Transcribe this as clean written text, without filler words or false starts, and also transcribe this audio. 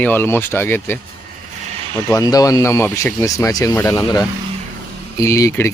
Almost ಆಗೈತೆ. But ಒಂದ ಒಂದು ನಮ್ಮ ಅಭಿಷೇಕ್ ಮಿಸ್ ಮ್ಯಾಚ್ ಏನು ಮಾಡ್ಯಾನ ಅಂದ್ರೆ ಇಲ್ಲಿ ಕಿಟಕಿ.